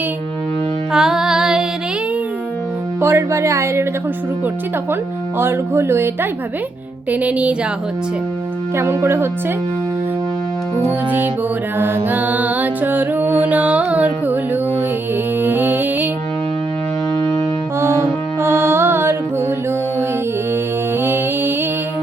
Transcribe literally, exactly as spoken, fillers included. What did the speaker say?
আয় রে। পরের বারে আয় রেটা যখন শুরু করছি তখন অর্ঘ্য লয়েটা এইভাবে টেনে নিয়ে যাওয়া হচ্ছে। কেমন করে হচ্ছে? পুজিব রাঙা চরণ অর্ঘ্য লয়ে, অর্ঘ্য লয়ে।